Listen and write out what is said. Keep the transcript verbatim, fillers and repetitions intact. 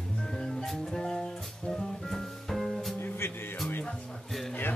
You videoing? Yeah. Yeah.